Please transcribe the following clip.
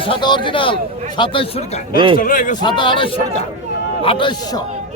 সাদা অরিজিনাল 2700 টাকা, সাদা 250 টাকা, 2800।